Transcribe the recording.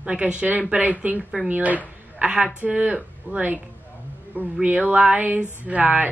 Like I shouldn't, but I think for me, like I had to like realize that.